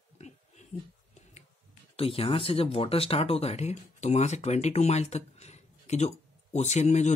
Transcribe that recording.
तो यहाँ से जब वाटर स्टार्ट होता है, ठीक है, तो वहाँ से 22 माइल तक की जो ओशियन में जो